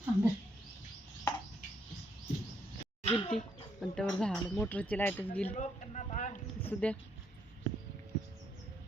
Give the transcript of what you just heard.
गेलती पण त्यावर झालं, मोटरची लाईटच गेली. असू द्या.